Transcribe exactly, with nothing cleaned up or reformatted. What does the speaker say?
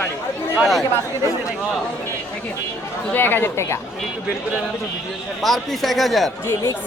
শুধু এক হাজার টাকা। পার পিস এক হাজার। জি, মিক্স।